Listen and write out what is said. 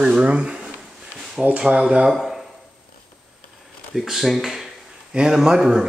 Room, all tiled out, big sink, and a mudroom.